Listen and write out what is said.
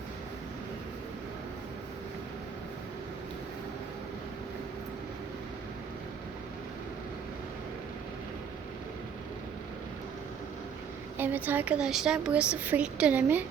Evet arkadaşlar, burası Frig dönemi.